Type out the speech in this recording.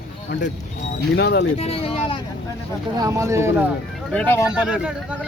అంటే నినాదాలు. డేటా పంపలేడు.